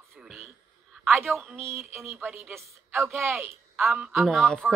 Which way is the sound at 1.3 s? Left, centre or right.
Right.